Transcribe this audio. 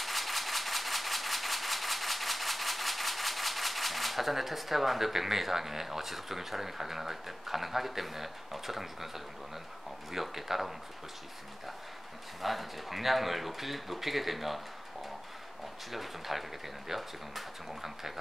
사전에 테스트 해봤는데 100매 이상의 지속적인 촬영이 가능하기 때문에 초당 6연사 정도는 무리 없게 따라오는 것을 볼 수 있습니다. 그렇지만 이제 광량을 높이게 되면 출력이 좀 다르게 되는데요. 지금 4.0 상태가.